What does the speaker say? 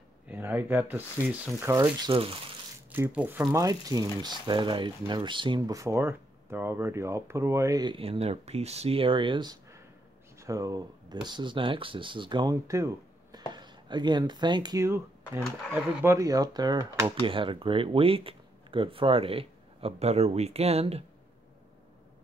And I got to see some cards of people from my teams that I'd never seen before. They're already all put away in their PC areas. So this is next. This is going too. Again, thank you, and everybody out there, hope you had a great week, good Friday, a better weekend.